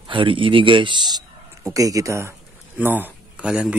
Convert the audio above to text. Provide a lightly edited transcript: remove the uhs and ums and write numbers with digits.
Hari ini guys. Oke, kita no kalian.